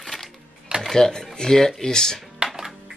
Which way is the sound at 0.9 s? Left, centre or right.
Left.